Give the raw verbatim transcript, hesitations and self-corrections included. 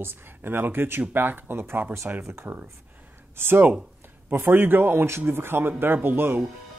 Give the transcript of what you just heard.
And that'll get you back on the proper side of the curve. So, before you go, I want you to leave a comment there below.